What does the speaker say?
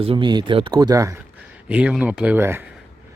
Розумієте, откуда гівно пливе.